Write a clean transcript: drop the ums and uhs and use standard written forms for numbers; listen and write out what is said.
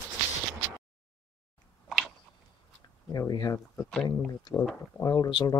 Here we have the thing with a little bit of oil drizzled